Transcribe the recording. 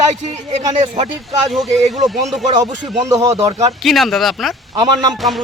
চাইছি এখানে সঠিক কাজ হোক, এগুলো বন্ধ করা অবশ্যই বন্ধ হওয়া দরকার। কি নাম দাদা আপনার? আমার নাম কামরুল।